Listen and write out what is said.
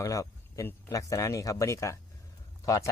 แล้วเป็นลักษณะนี้ครับบัดนี้ก็ ถอด